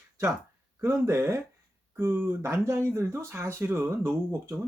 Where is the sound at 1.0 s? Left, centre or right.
Right.